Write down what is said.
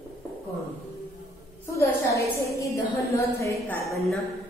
કણો. શું દર્શાવે છે કે દહન ન થયેલ કાર્બનના.